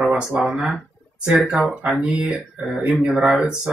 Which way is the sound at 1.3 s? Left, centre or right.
Centre.